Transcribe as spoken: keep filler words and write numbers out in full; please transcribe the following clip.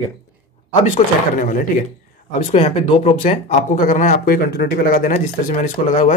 है, अब इसको चेक करने वाले हैं, ठीक है। अब इसको यहाँ पे दो प्रोब्स हैं, आपको क्या करना है, आपको एक कंटिन्यूटी पे लगा देना है जिस तरह से मैंने इसको लगाया हुआ है।